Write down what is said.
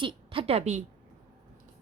ထပ်တက်ပြီး။